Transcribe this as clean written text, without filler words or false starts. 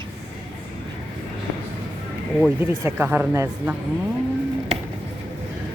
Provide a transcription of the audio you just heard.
Ой, дивіться, яка гарнезна.